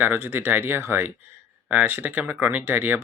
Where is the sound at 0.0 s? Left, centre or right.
Right.